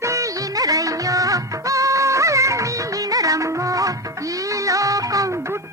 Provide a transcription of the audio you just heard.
ఇనరయ్యో ఓలమ్మి ఇనరమ్మో ఈ లోకం.